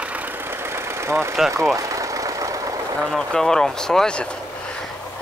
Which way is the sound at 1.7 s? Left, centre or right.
Right.